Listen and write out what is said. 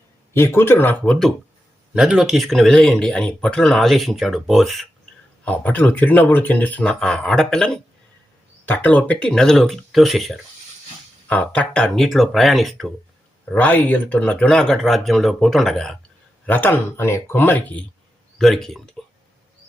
ఈ కూతురు నాకు వద్దు, నదిలో తీసుకుని వదిలేయండి అని భటులను ఆదేశించాడు బోస్. ఆ భటులు చిరునవ్వులు చిందిస్తున్న ఆ ఆడపిల్లని తట్టలో పెట్టి నదిలోకి తోసేశారు. ఆ తట్ట నీటిలో ప్రయాణిస్తూ రాయి ఏలుతున్న జునాగఢ్ రాజ్యంలో పోతుండగా రతన్ అనే కుమ్మరికి దొరికింది.